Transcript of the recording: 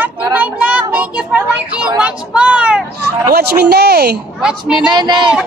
To my vlog. Thank you for watching. Watch more. Watch me, ne. Watch me, nene.